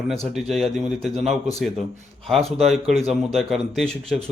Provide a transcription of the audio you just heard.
भरण्यासाठीच्या यादीमध्ये त्याचं नाव कसं येतं, हा सुद्धा एक कळीचा मुद्दा आहे, कारण ते शिक्षक.